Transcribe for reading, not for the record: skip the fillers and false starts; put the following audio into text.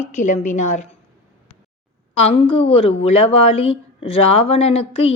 கிளம்பினார். அங்கு ஒரு உளவாளி இராவணனுக்கு.